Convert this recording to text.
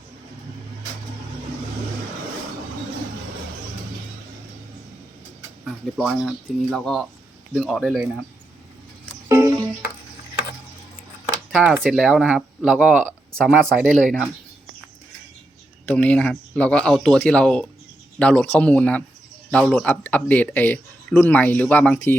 เรียบร้อยนะครับ ทีนี้เราก็ดึงออกได้เลยนะครับ ถ้าเสร็จแล้วนะครับ เราก็สามารถใส่ได้เลยนะครับ ตรงนี้นะครับ เราก็เอาตัวที่เราดาวน์โหลดข้อมูลนะครับ ดาวน์โหลดอัปเดตไอ้รุ่นใหม่หรือว่าบางที